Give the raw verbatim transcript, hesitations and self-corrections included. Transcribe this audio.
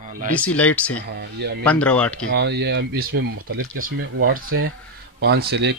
DC lights हैं। हाँ, ये पंद्रह वाट की। हाँ, ये इसमें मुख्तलिफ किस्म वाट्स हैं, पाँच से लेकर।